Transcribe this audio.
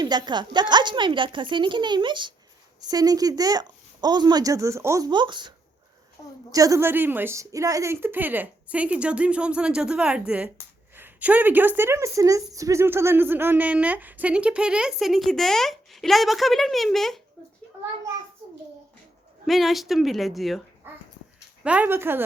Bir dakika. Bir dakika açmayın bir dakika. Seninki neymiş? Seninki de Ozma cadı. Ozbox cadılarıymış. İlayda'nınki de peri. Seninki cadıymış oğlum, sana cadı verdi. Şöyle bir gösterir misiniz sürpriz yumurtalarınızın önlerini? Seninki peri, seninki de... İlayda bakabilir miyim bir? Ulan gelsin be. Ben açtım bile diyor. Ver bakalım.